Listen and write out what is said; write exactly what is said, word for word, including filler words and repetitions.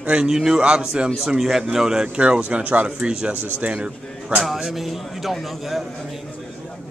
And you knew, obviously, I'm assuming you had to know that Carroll was gonna try to freeze you as a standard practice. No, I mean, you don't know that. I mean,